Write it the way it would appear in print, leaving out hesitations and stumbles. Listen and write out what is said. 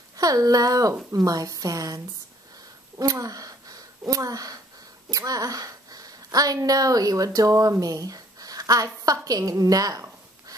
Hello, my fans. Mwah, mwah, mwah. I know you adore me. I fucking know.